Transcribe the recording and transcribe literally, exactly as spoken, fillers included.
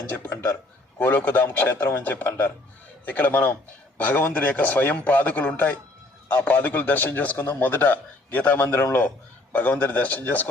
అని చెప్పి అంటారు. గోలోకధామ క్షేత్రం అని చెప్పి అంటారు. ఇక్కడ మనం భగవంతుని యొక్క స్వయం పాదుకలు ఉంటాయి. ఆ పాదుకలు దర్శనం చేసుకుందాం. మొదట గీతా మందిరంలో భగవంతుని దర్శనం చేసుకుందాం.